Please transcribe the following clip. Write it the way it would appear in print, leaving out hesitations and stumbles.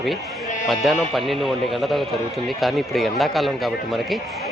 మధ్యాహ్నం 12-1 గంటల దాకా జరుగుతుంది. కానీ ఇప్పుడు ఎండాకాలం కాబట్టి మనకి.